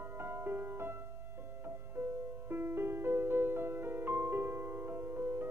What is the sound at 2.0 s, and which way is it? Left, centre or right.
Music, right.